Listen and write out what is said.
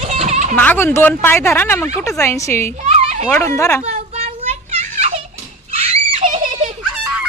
मागून दोन पाय धरा ना, मग कुठं जाईन शेळी? वडून धरा.